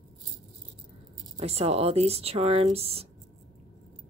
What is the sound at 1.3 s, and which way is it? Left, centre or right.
Speech, right.